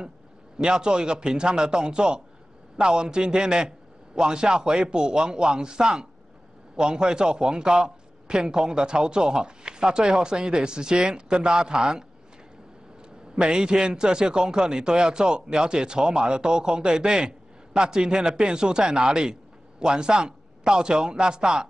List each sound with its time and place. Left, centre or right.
0.6 s a man's voice: centre
13.4 s a man's voice: right